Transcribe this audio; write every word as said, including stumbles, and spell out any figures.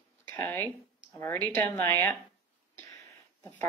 Okay, I've already done that. The